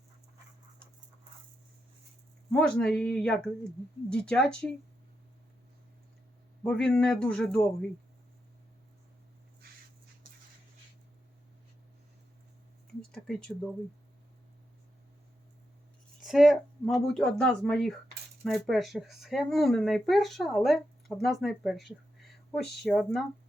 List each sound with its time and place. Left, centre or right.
2.5 s speech: centre
6.6 s speech: centre
13.1 s a sound: centre
16.2 s speech: centre